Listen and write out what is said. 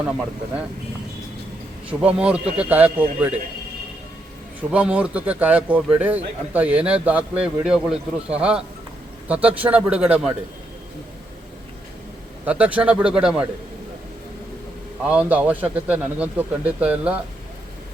ಮಾಡ್ತೇನೆ. ಶುಭ ಮುಹೂರ್ತಕ್ಕೆ ಕಾಯಕ್ಕೆ ಹೋಗಬೇಡಿ, ಶುಭ ಮುಹೂರ್ತಕ್ಕೆ ಕಾಯಕ್ಕೆ ಹೋಗಬೇಡಿ ಅಂತ ಏನೇ ದಾಖಲೆ ವಿಡಿಯೋಗಳಿದ್ರೂ ಸಹ ತತ್ಕ್ಷಣ ಬಿಡುಗಡೆ ಮಾಡಿ, ತತ್ಕ್ಷಣ ಬಿಡುಗಡೆ ಮಾಡಿ. ಆ ಒಂದು ಅವಶ್ಯಕತೆ ನನಗಂತೂ ಖಂಡಿತ ಇಲ್ಲ.